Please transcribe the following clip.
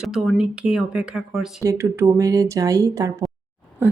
তো অনেকেই অপেক্ষা করছে একটু ডো মেরে যাই, তারপর।